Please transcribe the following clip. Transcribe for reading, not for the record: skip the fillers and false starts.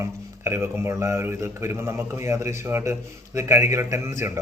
കറി വെക്കുമ്പോഴുള്ള ഒരു ഇതൊക്കെ വരുമ്പോൾ നമുക്കും യാദൃശ്ചികമായിട്ട് ഇത് കഴിക്കാനുള്ള ടെൻഡൻസി ഉണ്ടാവും.